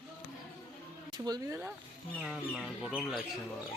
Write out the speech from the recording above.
কিছু বলবি দাদা? না না, গরম লাগছে আমার।